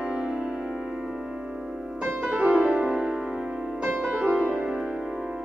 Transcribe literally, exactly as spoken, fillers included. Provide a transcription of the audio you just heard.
(no speech)